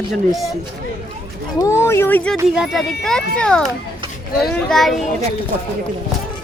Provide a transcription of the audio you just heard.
জন্য এসেছি। ওই ওই যে দীঘাটা দেখতে পাচ্ছ, গরুর গাড়ি।